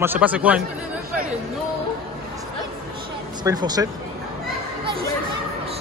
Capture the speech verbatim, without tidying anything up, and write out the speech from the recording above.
Moi, je sais pas c'est quoi une. Je connais même pas les noms. C'est pas une fourchette?